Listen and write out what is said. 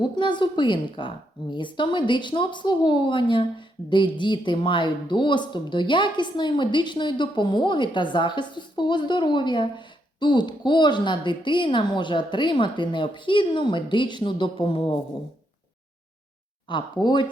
Наступна зупинка – місто медичного обслуговування, де діти мають доступ до якісної медичної допомоги та захисту свого здоров'я. Тут кожна дитина може отримати необхідну медичну допомогу. А потім